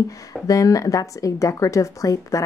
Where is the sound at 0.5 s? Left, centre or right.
Left.